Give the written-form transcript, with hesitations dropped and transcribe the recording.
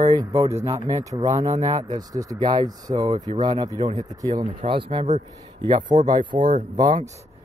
Boat is not meant to run on that. That's just a guide, so if you run up, you don't hit the keel on the crossmember. You got 4x4 bunks.